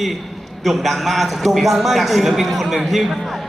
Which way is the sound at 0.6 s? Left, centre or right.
Centre.